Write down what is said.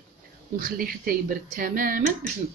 ونخليه حتى يبرد تماما باش.